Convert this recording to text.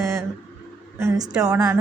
സ്റ്റോണാണ്.